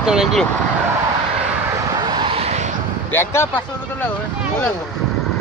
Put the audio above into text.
En el club. De acá pasó al otro lado, volando.